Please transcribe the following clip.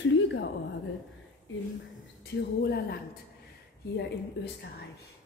Pflügerorgel im Tiroler Land, hier in Österreich.